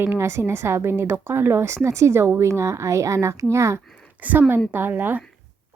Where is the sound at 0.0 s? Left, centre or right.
Right.